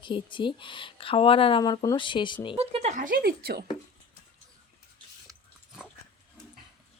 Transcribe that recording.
খেয়েছি, খাওয়ার আর আমার কোনো শেষ নেই। খেতে হাসি দিচ্ছ।